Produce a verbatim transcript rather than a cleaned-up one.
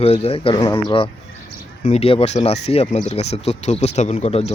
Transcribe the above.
হয়ে যায়, কারণ আমরা মিডিয়া পার্সন আছি আপনাদের কাছে তথ্য উপস্থাপন করার জন্য।